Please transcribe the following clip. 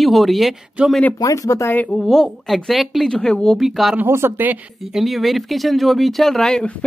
हो रही है। जो मैंने पॉइंट्स बताए वो एग्जैक्टली जो है वो भी कारण हो सकते हैं। एंड ये वेरिफिकेशन जो अभी चल रहा है।